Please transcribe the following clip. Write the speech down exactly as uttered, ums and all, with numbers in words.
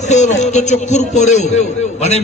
রক্তচক্ষুর পরেও মানে।